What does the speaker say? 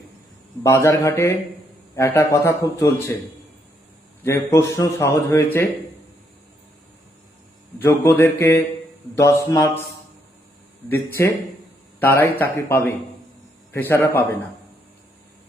বাজারঘাটে একটা কথা খুব চলছে যে প্রশ্ন সহজ হয়েছে, যোগ্যদেরকে 10 মার্কস দিচ্ছে, তারাই চাকরি পাবে, ফ্রেশাররা পাবে না।